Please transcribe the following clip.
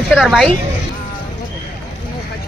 कार्रवाई।